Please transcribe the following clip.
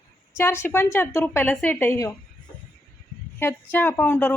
475 रुपयाला सेट आहे ह्यो. ह्यात चहा पावडर.